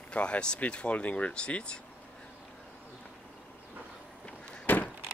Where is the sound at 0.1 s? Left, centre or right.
Left.